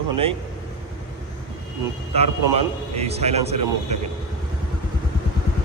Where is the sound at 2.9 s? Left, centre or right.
Right.